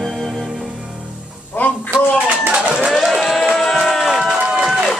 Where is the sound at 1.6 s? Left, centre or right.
Left.